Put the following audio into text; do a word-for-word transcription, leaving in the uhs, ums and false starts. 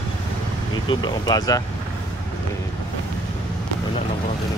Itu Blok M Plaza. Nih. Banyak nongkrong sini.